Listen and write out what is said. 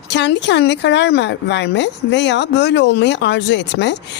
Kendi kendine karar verme veya böyle olmayı arzu etme.